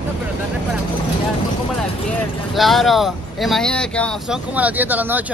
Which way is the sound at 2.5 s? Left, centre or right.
Centre.